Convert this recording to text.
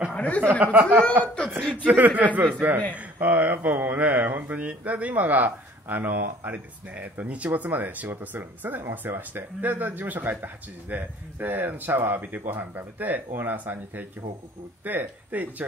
あれですよね、もうずーっと付きっきりって感じですよね。はい、やっぱもうね、本当に。だって今が、あれですね、日没まで仕事するんですよね、お世話して。で、事務所帰って8時で、で、シャワー浴びてご飯食べて、オーナーさんに定期報告打って、で、一応。